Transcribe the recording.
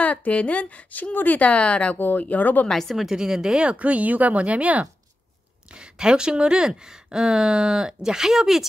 되는 식물이다라고 여러 번 말씀을 드리는데요. 그 이유가 뭐냐면 다육식물은 이제 하엽이